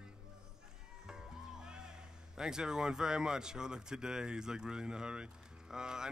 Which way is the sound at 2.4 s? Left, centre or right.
Right.